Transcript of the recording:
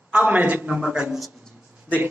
अब magic number का use कीजिए। देखिए।